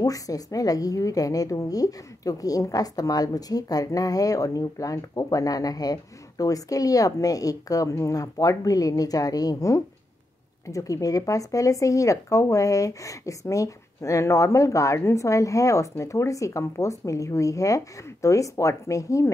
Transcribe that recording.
Roots इसमें लगी हुई रहने दूंगी, क्योंकि इनका इस्तेमाल मुझे करना है और न्यू प्लांट को बनाना है। तो इसके लिए अब मैं एक पॉट भी लेने जा रही हूँ, जो कि मेरे पास पहले से ही रखा हुआ है। इसमें normal garden soil है और उसमें थोड़ी सी कंपोस्ट मिली हुई है। तो इस पॉट में ही।